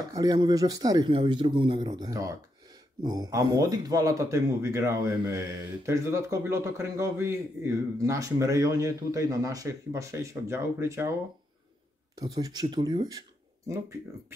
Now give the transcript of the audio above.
Ale ja mówię, że w starych miałeś drugą nagrodę. Tak. No. A młodych 2 lata temu wygrałem też dodatkowy lot okręgowy w naszym rejonie tutaj, na naszych chyba 6 oddziałów leciało. To coś przytuliłeś? No.